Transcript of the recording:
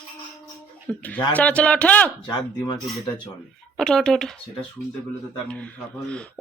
চলো চলো, ওঠো। যার দিমাগে যেটা চলে, ওঠো ওঠো ওঠো। সেটা শুনতে পেলে তো তার মন খারাপ হবে।